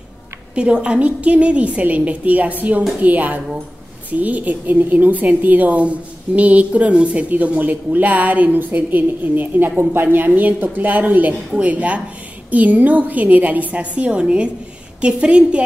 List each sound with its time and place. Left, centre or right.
0.6 s a woman's voice: centre